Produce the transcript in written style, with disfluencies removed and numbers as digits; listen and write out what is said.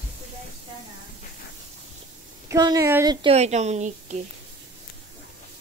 今日の夜って言われたもん、日記。